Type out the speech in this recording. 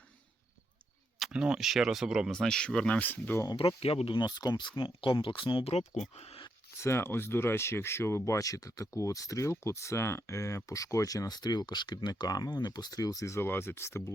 Ну, ще раз обробимо. Значить, вернемося до обробки. Я буду вносити комплексну обробку. Це ось, до речі, якщо ви бачите таку от стрілку, це пошкоджена стрілка шкідниками. Вони по стрілці залазять в стебло.